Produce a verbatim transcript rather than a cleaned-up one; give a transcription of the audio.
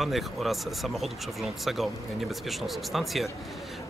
Oraz samochodu przewożącego niebezpieczną substancję.